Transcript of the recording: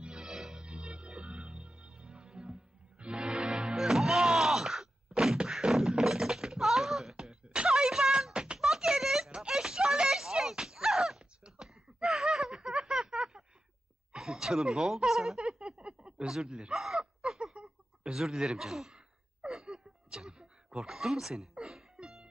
Ah! Hayvan! Bok herif! Eşşoğlu eşek! Canım ne oldu sana? Özür dilerim. Özür dilerim canım. Canım, korkuttum mu seni?